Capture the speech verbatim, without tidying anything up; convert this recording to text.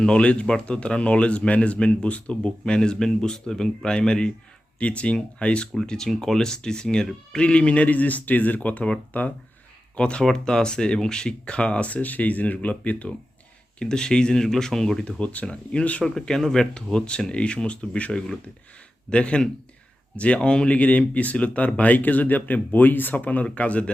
Knowledge বাড়তো, তারা knowledge management বুঝতো, বুক management বুঝতো এবং primary teaching, high school teaching, college টিচিংয়ের preliminary যে স্টেজের কথাবার্তা কথাবার্তা আছে এবং শিক্ষা আছে, সেই জিনিসগুলো পেত। কিন্তু সেই জিনিসগুলো সংগঠিত হচ্ছে না। ইউনূস সরকার কেন ব্যর্থ হচ্ছেন এই সমস্ত বিষয়গুলোতে? দেখেন, যে আওয়ামী লীগের এমপি ছিল, তার ভাইকে যদি আপনি বই ছাপানোর কাজে দেন।